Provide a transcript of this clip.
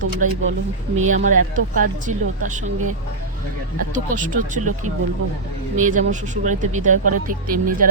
তোমরাই বলো। মেয়ে আমার এত কাঁদছিল, তার সঙ্গে এত কষ্ট হচ্ছিল, কি বলবো। মেয়ে যেমন শ্বশুরবাড়িতে বিদায় করে, ঠিক তেমনি যারা।